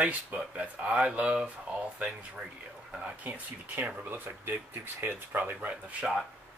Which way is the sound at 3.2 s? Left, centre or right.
Right.